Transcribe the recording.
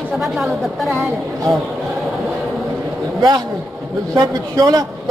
بطلع للدكتوره هاله. يبقى إحنا بنثبت الشغلة.